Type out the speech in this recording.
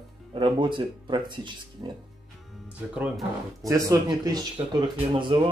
работе практически нет. Закроем. Те сотни тысяч, которых я называл,